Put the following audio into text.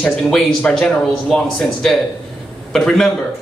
Has been waged by generals long since dead. But remember,